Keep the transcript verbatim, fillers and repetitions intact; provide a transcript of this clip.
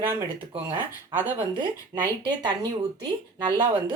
Gram எடுத்துக்கோங்க. அதை வந்து நைட்டே தண்ணி ஊற்றி நல்லா வந்து.